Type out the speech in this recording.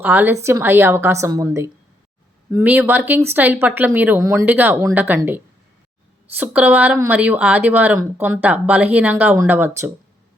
ఆలస్యం అయ్యే అవకాశం ఉంది. మీ వర్కింగ్ స్టైల్ పట్ల మీరు మొండిగా ఉండకండి. శుక్రవారం మరియు ఆదివారం కొంత బలహీనంగా ఉండవచ్చు.